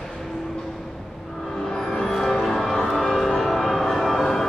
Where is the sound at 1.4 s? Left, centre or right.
Centre.